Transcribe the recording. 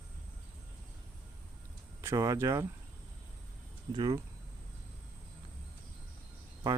6000 যোগ।